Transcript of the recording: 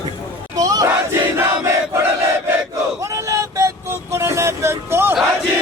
ರಾಜೀನಾಮೆ ಕೊಡಲೇಬೇಕು, ಕೊಡಲೇಬೇಕು, ಕೊಡಲೇಬೇಕು.